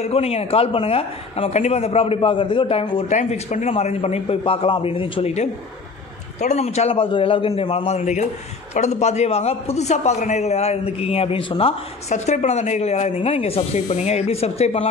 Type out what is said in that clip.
இருக்கும். நீங்கள் எனக்கு கால் பண்ணுங்கள். நம்ம கண்டிப்பாக அந்த ப்ராப்பர்ட்டி பார்க்குறதுக்கு ஒரு டைம் ஃபிக்ஸ் பண்ணி நம்ம அரேஞ்ச் பண்ணி போய் பார்க்கலாம் அப்படின்னு சொல்லிட்டு தொடர்ந்து நம்ம சேனலை பார்த்துட்டு எல்லாருக்கும் என்னுடைய மனமார்ந்த நன்றிகள். தொடர்ந்து பார்த்துட்டே வாங்க. புதுசாக பார்க்குற நேயர்கள் யாராவது இருந்துக்கீங்க அப்படின்னு சொன்னால், சப்ஸ்கிரைப் பண்ணாத நேயர்கள் யாராவது இருந்தீங்கன்னா நீங்கள் சப்ஸ்கிரைப் பண்ணுங்க. எப்படி சப்ஸ்கிரைப் பண்ணலாம்?